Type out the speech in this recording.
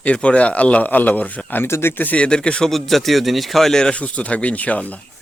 এরপরে আল্লাহ আল্লাহ ভরসা। আমি তো দেখতেছি এদেরকে সবুজ জাতীয় জিনিস খাওয়াইলে এরা সুস্থ থাকবে ইনশাআল্লাহ।